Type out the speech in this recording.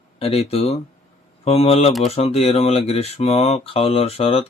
ঋতু। 봄 হলো বসন্ত, 여름 হলো গ্রীষ্ম, 가을 হল শরৎ।